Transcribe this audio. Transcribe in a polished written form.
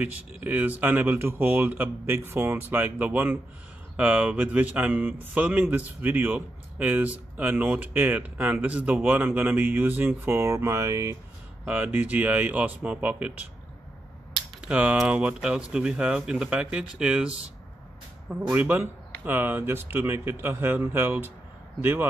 Which is unable to hold a big phones like the one with which I'm filming this video is a Note 8, and this is the one I'm gonna be using for my DJI Osmo Pocket. What else do we have in the package is a ribbon, just to make it a handheld device.